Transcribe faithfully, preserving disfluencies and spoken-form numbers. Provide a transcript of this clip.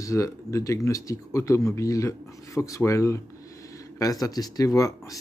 De diagnostic automobile Foxwell. Reste à tester, voir.